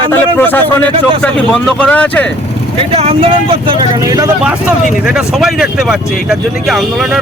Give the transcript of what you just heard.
তাহলে প্রশাসনের চোখটা কি বন্ধ করা আছে? এটা আন্দোলন করতে হবে কেন? এটা তো বাস্তব জিনিস, এটা সবাই দেখতে পাচ্ছে। এটার জন্য কি আন্দোলনের?